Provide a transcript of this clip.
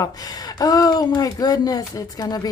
Oh my goodness, it's going to be